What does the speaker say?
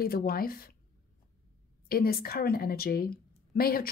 The wife, in this current energy, may have